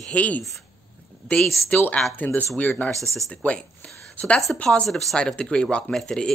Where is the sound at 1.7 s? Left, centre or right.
Left.